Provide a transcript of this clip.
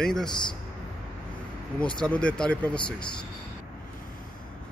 Vendas. Vou mostrar no detalhe para vocês.